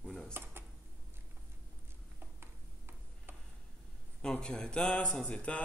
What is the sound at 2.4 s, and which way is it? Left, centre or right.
Tick-tock, right.